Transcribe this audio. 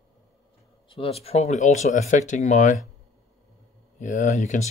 So that's probably also affecting my, yeah, you can see.